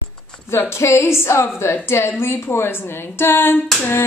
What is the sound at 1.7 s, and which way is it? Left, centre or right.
A woman's voice, left.